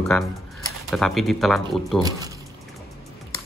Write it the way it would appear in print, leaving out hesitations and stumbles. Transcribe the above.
Tetapi ditelan utuh.